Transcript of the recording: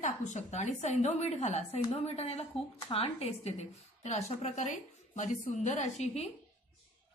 टाकू शकता आणि सैंधव मीठ घाला, सैंधव मिठाने याला खूप छान टेस्ट येते. तर अशा प्रकारे माझी सुंदर अशी ही.